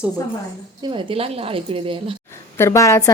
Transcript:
सोबत. तेव्हा ते लागलं आळेपिळे द्यायला. तर बाळाचा.